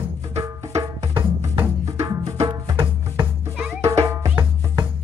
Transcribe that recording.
(no speech)